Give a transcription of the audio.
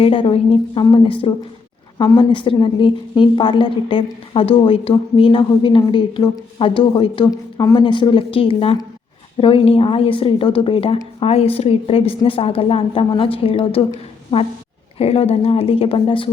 ಬೇಡ ರೋಹಿಣಿ ಅಮ್ಮನ ಹೆಸರು. ಅಮ್ಮನ ಹೆಸರಿನಲ್ಲಿ ನೀನು ಪಾರ್ಲರ್ ಇಟ್ಟೆ, ಅದು ಹೋಯ್ತು. ಮೀನಾ ಹೂವಿನ ಅಂಗಡಿ ಇಟ್ಲು, ಅದು ಹೋಯ್ತು. ಅಮ್ಮನ ಹೆಸರು ಲಕ್ಕಿ ಇಲ್ಲ. ರೋಹಿಣಿ ಆ ಹೆಸರು ಇಡೋದು ಬೇಡ, ಆ ಹೆಸರು ಇಟ್ಟರೆ ಬಿಸ್ನೆಸ್ ಆಗಲ್ಲ ಅಂತ ಮನೋಜ್ ಹೇಳೋದನ್ನು ಅಲ್ಲಿಗೆ ಬಂದ.